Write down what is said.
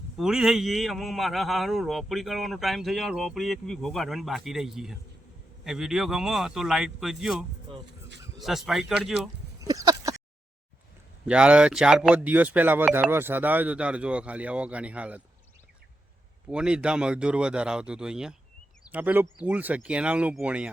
પૂરી થઈ ગઈ. અમુક મારા હારું રોપડી કરવાનો ટાઈમ થઈ ગયો. રોપડી એક બી ઘો કાઢવાની બાકી રહી ગઈ છે. એ વિડીયો ગમો તો લાઈક કરજો, સબસ્ક્રાઈબ કરજો. જ્યારે 4-5 દિવસ પહેલાં વધારે વરસાદ આવ્યો તો ત્યારે જુઓ ખાલી આ ઓગાની હાલત. પોણી ધામ અડધુર વધારે આવતું હતું અહીંયા. આ પેલો પુલ છે, કેનાલનું પોણી.